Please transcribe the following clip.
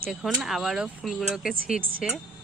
দেখুন আবারও ফুলগুলোকে ছিঁড়ছে।